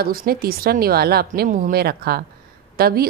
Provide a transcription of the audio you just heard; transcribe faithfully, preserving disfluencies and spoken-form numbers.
उसने तीसरा निवाला अपने मुंह में रखा। तभी।